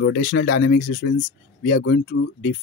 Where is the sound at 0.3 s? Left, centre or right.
Left.